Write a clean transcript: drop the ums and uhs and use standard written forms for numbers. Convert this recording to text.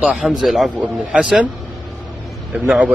حمزة العفو ابن الحسن ابن عبيد.